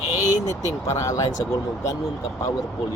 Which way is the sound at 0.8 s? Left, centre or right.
Left.